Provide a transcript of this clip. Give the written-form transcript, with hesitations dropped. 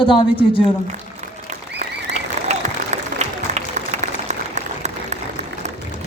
Davet ediyorum.